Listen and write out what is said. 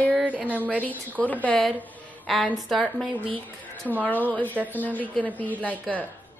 And I'm ready to go to bed and start my week. Tomorrow is definitely gonna be like a